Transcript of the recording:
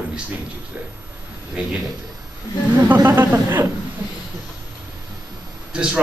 Be speaking to you today. It ain't.